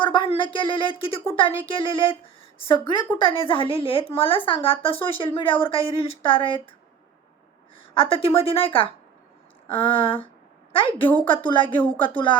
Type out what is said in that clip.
भांडणं केलेले आहेत, किती कुटाने केलेले आहेत, सगळे कुटाने झालेले आहेत. मला सांगा, आता सोशल मीडियावर काही रील स्टार आहेत. आता ती मध्ये नाही का, काय घेऊ का तुला, घेऊ का तुला.